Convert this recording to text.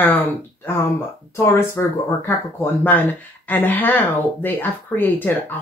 Taurus, Virgo, or Capricorn man, and how they have created a